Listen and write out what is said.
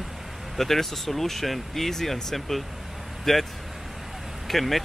That there is a solution, easy and simple, that can match.